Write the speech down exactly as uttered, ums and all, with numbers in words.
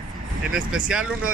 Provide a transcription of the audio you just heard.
En especial uno.